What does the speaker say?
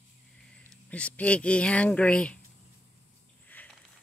Miss Piggy hungry.